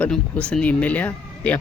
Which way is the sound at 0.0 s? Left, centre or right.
Centre.